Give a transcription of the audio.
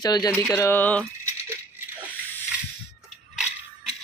चलो जल्दी करो।